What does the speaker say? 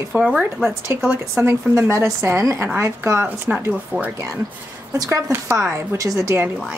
Forward, let's take a look at something from the medicine, and I've got, let's not do a 4 again. Let's grab the 5, which is a dandelion.